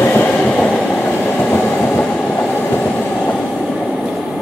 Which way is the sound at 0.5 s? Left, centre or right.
Centre.